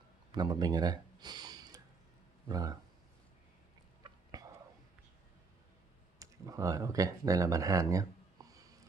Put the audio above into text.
Nằm một mình ở đây. Rồi. Rồi, ok, đây là bản Hàn nhé.